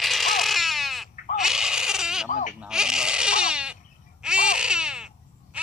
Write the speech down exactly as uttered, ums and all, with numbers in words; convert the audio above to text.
Đấm chừng nào đấm lên.